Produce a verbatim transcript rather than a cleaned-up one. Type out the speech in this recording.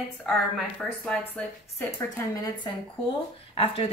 Are my first slide slip, sit for ten minutes and cool. After